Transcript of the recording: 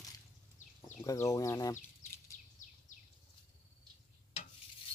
Một con cá rô nha anh em.